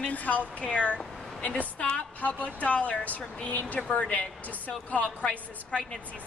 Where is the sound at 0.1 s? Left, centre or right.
Left.